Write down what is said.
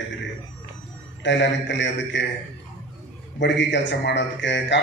ಇದ್ದೀರಿ. ಟೈಲರಿಂಗ್ ಕಲಿಯೋದಕ್ಕೆ, ಬಡಗಿ ಕೆಲಸ ಮಾಡೋದಕ್ಕೆ.